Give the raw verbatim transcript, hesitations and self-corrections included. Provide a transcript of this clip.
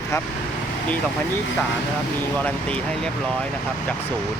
ครับ ปี สองพันยี่สิบสาม นะครับ มี warranty ให้เรียบร้อยนะครับ จากศูนย์